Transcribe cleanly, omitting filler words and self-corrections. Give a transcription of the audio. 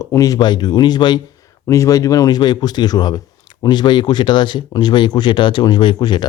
19/2, 19/2 মানে 19/21 থেকে শুরু হবে। 19/21 এটা আছে, 19/21 এটা আছে, 19/21 এটা।